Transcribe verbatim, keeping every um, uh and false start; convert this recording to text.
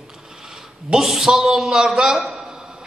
Bu salonlarda.